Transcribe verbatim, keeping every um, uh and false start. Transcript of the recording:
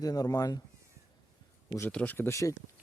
Нормально. Уже трошки дощить.